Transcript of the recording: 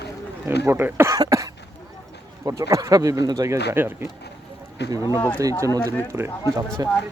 বোটে পর্যটকরা বিভিন্ন জায়গায় যায় আর কি, বিভিন্ন বলতে এই যে নদীর ভিতরে যাচ্ছে।